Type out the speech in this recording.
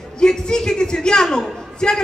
Y exige que ese diálogo se haga.